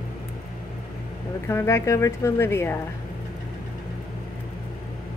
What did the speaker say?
And we're coming back over to Olivia.